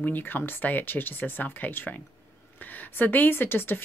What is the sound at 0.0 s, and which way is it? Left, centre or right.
Speech, left.